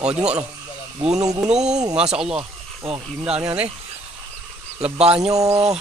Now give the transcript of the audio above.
Oh, jingok no. Gunung-gunung, Masya Allah. Oh, indah nian eh. Lebahnyo.